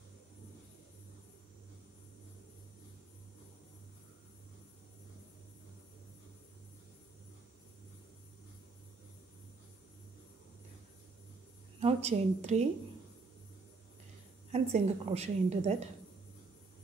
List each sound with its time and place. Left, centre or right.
11.8 s a woman's voice: right
14.5 s a woman's voice: right